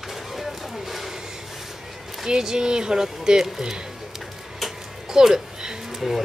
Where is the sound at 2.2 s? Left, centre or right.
Right.